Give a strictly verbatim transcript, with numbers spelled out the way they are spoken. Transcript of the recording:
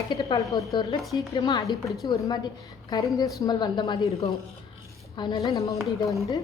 Packet பால் பொறுத்தவரையில் சீக்கிரமாக அடி பிடிச்சி ஒரு மாதிரி கரிஞ்ச ஸ்மெல் வந்த மாதிரி இருக்கும். அதனால் நம்ம வந்து இதை வந்து.